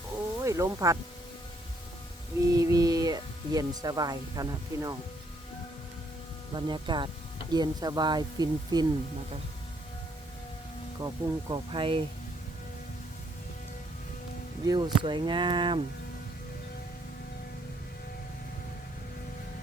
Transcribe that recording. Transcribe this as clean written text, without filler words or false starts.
โอ้ย ลมพัด วีวีเย็นสบายขนาดพี่น้อง บรรยากาศเย็นสบายฟินฟินนะคะ ก่อพุงก่อไผ่ วิวสวยงาม